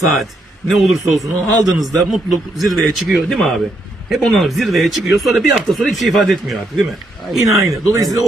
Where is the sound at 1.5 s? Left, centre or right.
Right.